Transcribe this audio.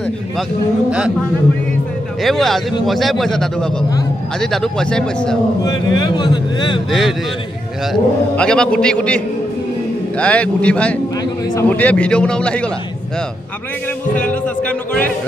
এইবোৰ আজি পইচাই পইচা দাদু ভাগৰ, আজি দাদু পইচাই পইচা। দে দে, বাকী আমাৰ গুটি গুটি, এই গুটি ভাই, গুটিয়ে ভিডিঅ' বনাবলৈ আহি গ'লা। আপোনালোকে কেলে মোৰ চেনেলটো ছাবস্ক্ৰাইব নকৰে?